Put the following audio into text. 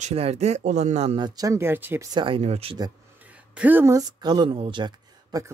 Ölçülerde olanını anlatacağım. Gerçi hepsi aynı ölçüde. Tığımız kalın olacak. Bakın.